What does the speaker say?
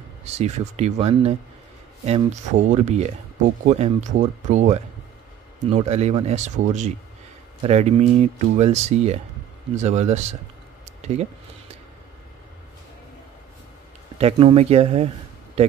C51 है, M4 भी है, Poco M4 Pro है, Note 11s 4G, Redmi 12C है, ज़बरदस्त है, ठीक है। टेक्नो में क्या है?